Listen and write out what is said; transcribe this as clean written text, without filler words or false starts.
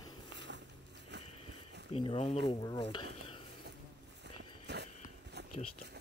Be in your own little world. Just